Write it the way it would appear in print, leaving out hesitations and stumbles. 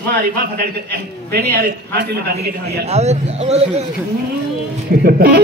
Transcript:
मारी मा फटाडी ते, बेनी अरे, हाटी ले टाकी के।